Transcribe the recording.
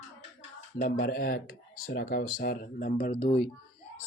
Number 1 Surah Kawsar, number 2।